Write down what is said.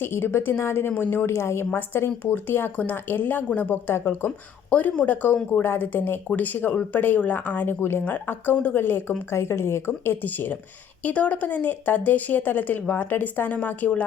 24-ന് മുന്നോടിയായി മസ്റ്ററിംഗ് പൂർത്തിയാക്കുന്ന എല്ലാ ഗുണഭോക്താക്കൾക്കും ഒരു മുടക്കവും കൂടാതെ തന്നെ കുടിശ്ശിക ഉൾപ്പെടെയുള്ള ആനുകൂല്യങ്ങൾ അക്കൗണ്ടുകളിലേക്കും കൈകളിലേക്കും എത്തിച്ചേരും. ഇതോടൊപ്പം തന്നെ തദ്ദേശീയ തലത്തിൽ വാർഡടിസ്ഥാനമാക്കിയുള്ള